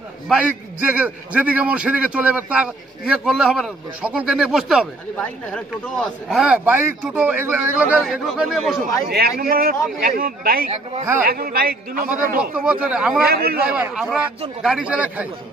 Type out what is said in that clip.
Bike যেদিকে মন সেদিকে চলে যাবে, তা ইয়ে করলে হবে না, সকলকে নিয়ে বসতে হবে। হ্যাঁ, বাইক টোটো এগুলোকে নিয়ে বসুন। হ্যাঁ, আমাদের বক্তব্য হচ্ছে আমরা ড্রাইভার, আমরা গাড়ি চালিয়ে খাই।